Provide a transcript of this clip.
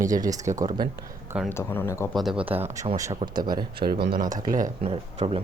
নিজের রিস্কে করবেন, কারণ তখন অনেক অপদেবতা সমস্যা করতে পারে। শরীর বন্ধ না থাকলে আপনার প্রবলেম।